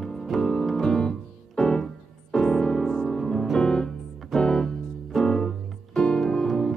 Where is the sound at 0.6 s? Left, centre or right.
Centre.